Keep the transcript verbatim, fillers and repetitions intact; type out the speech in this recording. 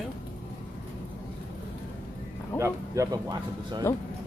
Y'all, y'all been watching, but Nope.